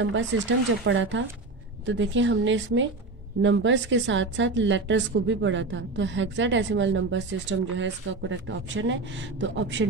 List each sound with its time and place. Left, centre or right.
0.0 s a woman's voice: right